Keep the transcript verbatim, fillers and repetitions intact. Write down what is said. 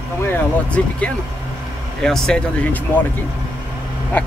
Então é um lotezinho pequeno, é a sede onde a gente mora aqui.